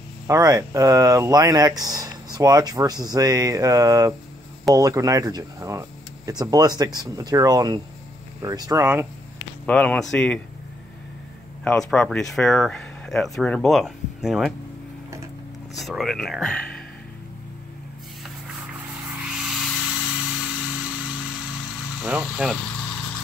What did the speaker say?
All right, Line-X swatch versus a full liquid nitrogen. It's a ballistics material and very strong, but I want to see how its properties fare at 300 below. Anyway, let's throw it in there. Well, it kind of